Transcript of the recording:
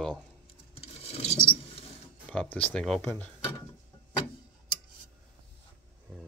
Pop this thing open.